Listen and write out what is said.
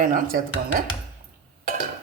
வேணாலும் சேர்த்துக்கோங்க.